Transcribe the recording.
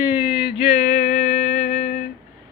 যে।